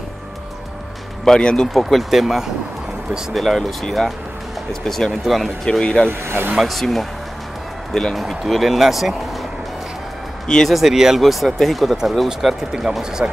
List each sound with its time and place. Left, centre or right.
1.2 s speech: centre
1.7 s speech: centre
5.7 s speech: centre
6.0 s speech: right
6.6 s speech: centre
10.7 s speech: centre
13.2 s speech: right